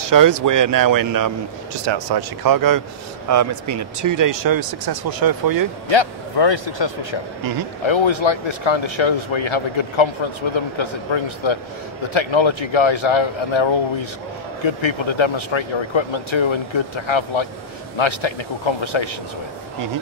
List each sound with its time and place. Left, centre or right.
0.1 s speech: right
1.9 s speech: right
5.9 s a man's voice: left